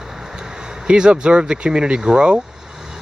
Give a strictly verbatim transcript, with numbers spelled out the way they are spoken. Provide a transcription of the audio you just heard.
He's observed the community grow.